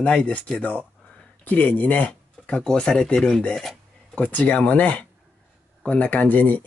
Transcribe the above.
ないですけど、綺麗にね、加工されてるんで、こっち側もね、こんな感じに。